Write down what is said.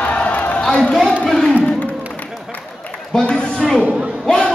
I don't believe, but it's true. One.